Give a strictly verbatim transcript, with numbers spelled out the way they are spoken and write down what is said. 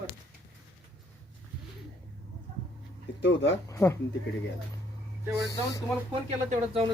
तिथं होता, तिकडे गेला. तेवढं जाऊन तुम्हाला फोन केला, तेवढं जाऊन.